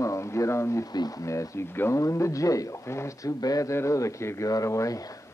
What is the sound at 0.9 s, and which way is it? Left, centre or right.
Speech, left.